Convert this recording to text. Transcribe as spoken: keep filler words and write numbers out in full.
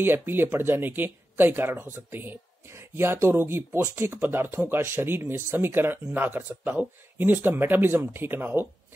या पीले पड़ जाने के कई कारण हो सकते हैं। या तो रोगी पौष्टिक पदार्थों का शरीर में समीकरण ना कर सकता हो, यानी उसका मेटाबॉलिज्म ठीक ना हो।